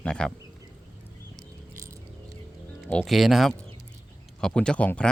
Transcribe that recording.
นะครับ โอเคนะครับ ขอบคุณเจ้าของพระ